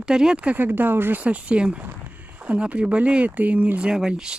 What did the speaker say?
Это редко, когда уже совсем она приболеет, и им нельзя.